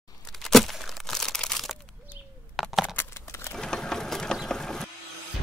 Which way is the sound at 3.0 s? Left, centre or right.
Left.